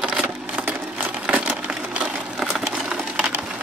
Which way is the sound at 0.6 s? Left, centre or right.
Right.